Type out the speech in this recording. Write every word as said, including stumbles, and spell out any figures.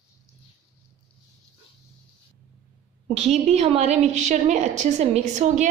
घी भी हमारे मिक्सचर में अच्छे से मिक्स हो गया।